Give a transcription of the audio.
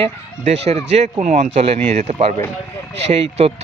দেশের যে কোনো অঞ্চলে নিয়ে যেতে পারবেন। সেই তথ্য।